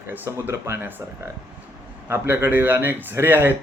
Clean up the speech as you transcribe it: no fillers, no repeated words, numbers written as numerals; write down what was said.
आहे, समुद्र पाहण्यासारखा आहे. आपल्याकडे अनेक झरे आहेत.